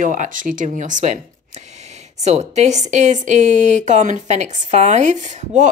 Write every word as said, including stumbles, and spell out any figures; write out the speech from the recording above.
You're actually doing your swim. So this is a Garmin Fenix five watch.